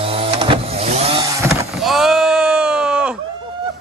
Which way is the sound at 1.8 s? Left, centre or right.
Centre.